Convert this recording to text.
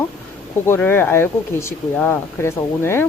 그거를 알고 계시고요. 그래서 오늘